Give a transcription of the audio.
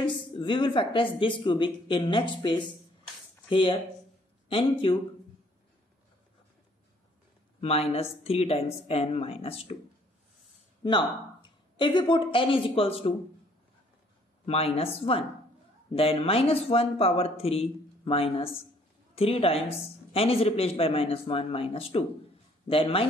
We will factorize this cubic in next space. Here n cube minus 3 times n minus 2. Now if we put n is equals to minus 1, then minus 1 power 3 minus 3 times n is replaced by minus 1 minus 2, then minus